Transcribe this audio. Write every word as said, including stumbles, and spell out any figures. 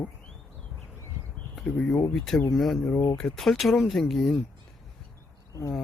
그리고 요 밑에 보면 이렇게 털처럼 생긴 어,